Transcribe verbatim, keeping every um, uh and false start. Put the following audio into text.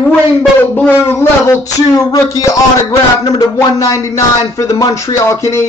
Rainbow Blue Level two rookie autograph, number to one ninety-nine for the Montreal Canadiens.